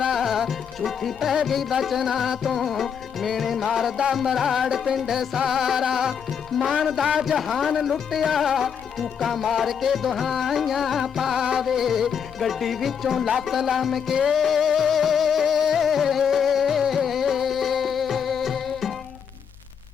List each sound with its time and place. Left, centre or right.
0.1 s music: centre